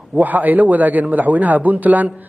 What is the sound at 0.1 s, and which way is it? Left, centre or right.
A man's voice, right.